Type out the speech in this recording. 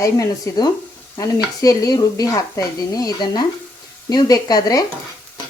ಮೆಣಸಿದು ನಾನು ಮಿಕ್ಸಿಯಲ್ಲಿ ರುಬ್ಬಿ ಹಾಕ್ತಾಯಿದ್ದೀನಿ. ಇದನ್ನು ನೀವು ಬೇಕಾದರೆ.